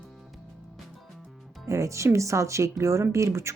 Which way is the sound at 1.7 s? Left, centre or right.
Right.